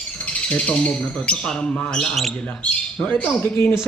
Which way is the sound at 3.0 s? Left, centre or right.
Left.